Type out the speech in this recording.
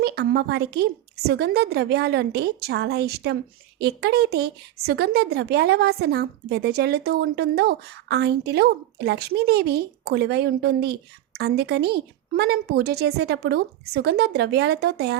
అమ్మవారికి సుగంధ ద్రవ్యాలు అంటే చాలా ఇష్టం. ఎక్కడైతే సుగంధ ద్రవ్యాల వాసన వెదజల్లుతూ ఉంటుందో ఆ ఇంటిలో లక్ష్మీదేవి కొలువై ఉంటుంది. అందుకని మనం పూజ చేసేటప్పుడు సుగంధ ద్రవ్యాలతో తయారు.